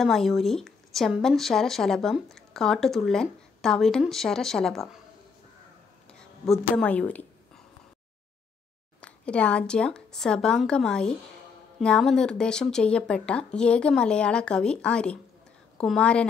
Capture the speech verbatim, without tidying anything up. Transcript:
ബുദ്ധമയൂരി, ചെമ്പൻ ശരശലഭം, കാട്ടുതുള്ളൻ, തവിടൻ ശരശലഭം. ബുദ്ധമയൂരി. രാജ്യസഭാംഗമായി നാമനിർദ്ദേശം ചെയ്യപ്പെട്ട ഏക മലയാള കവി ആര്? കുമാരനാശാൻ.